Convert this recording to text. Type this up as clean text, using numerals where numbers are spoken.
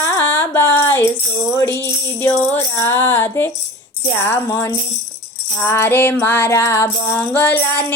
બાઈ, છોડી દ્યો રાધે શ્યામને. હારે મારા બંગલાને.